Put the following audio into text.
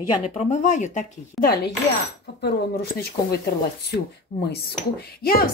Я не промиваю, так і є. Далі я паперовим рушничком витерла цю миску. Я